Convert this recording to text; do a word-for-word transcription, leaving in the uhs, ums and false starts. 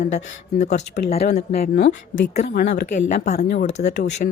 ഇന്ന് കുറച്ച് പിള്ളേർ വന്നിട്ടുണ്ടായിരുന്നു. വിക്രമാണ് അവർക്ക് എല്ലാം പറഞ്ഞു കൊടുത്തത് ട്യൂഷൻ.